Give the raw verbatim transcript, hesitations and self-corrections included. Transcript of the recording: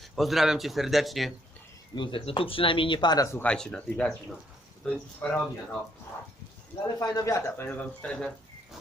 Pozdrawiam cię serdecznie, Józef. No tu przynajmniej nie pada, słuchajcie, na tej wiacie, no. To jest już parodia, no. No ale fajna wiata, powiem wam szczerze.